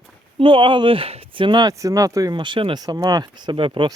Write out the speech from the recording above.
Ну, але ціна тої машини сама себе просто.